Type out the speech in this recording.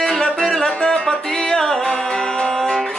La perla tapatía.